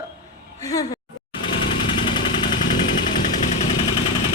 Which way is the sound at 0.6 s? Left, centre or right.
Centre.